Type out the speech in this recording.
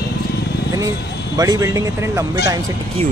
इतनी बड़ी बिल्डिंग इतने लंबे टाइम से टिकी हुई।